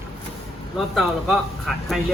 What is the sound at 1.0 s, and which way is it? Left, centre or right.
Speech, centre.